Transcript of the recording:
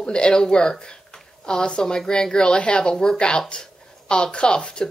It'll work. So my grandgirl will have a workout cuff to